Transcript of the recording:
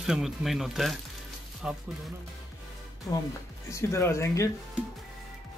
पे मुतमईन होता है। आपको दोनों तो हम इसी तरह आ जाएंगे।